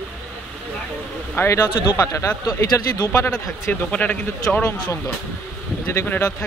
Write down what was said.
আর এটা হচ্ছে দোপাট্টাটা। তো এটার যে দোপাট্টাটা থাকছে, দোপাট্টাটা কিন্তু চরম সুন্দর। এই যে দেখুন, এটা।